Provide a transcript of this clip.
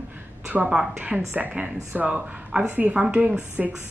To about 10 seconds. So obviously if I'm doing 6